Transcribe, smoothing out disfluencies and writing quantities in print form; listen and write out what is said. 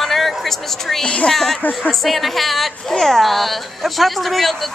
On her Christmas tree hat, a Santa hat. Yeah. She's just a real good